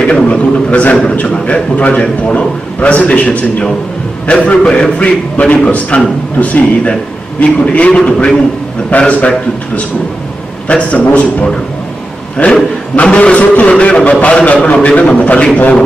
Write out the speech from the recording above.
நம்மளை கூப்பிட்டு ப்ரெசென்ட் பண்ண சொன்னாங்க. புட்ராஜாக்கு போனோம், ப்ரெசன்டேஷன் செஞ்சோம். Everybody got stunned to see that we could able to bring the palace back to the school. That's the most important. நம்மளோட சொத்து வந்து நம்ம பாதுகாக்கணும் அப்படின்னு நம்ம பள்ளிக்கு போகணும்.